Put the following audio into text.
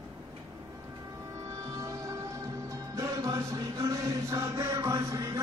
Deva Shri Ganesha, Deva Shri.